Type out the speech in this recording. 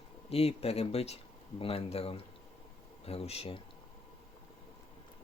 І перебить блендером груші.